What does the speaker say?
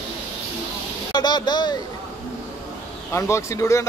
അൺബോക്സിന്റെ കൂടെ.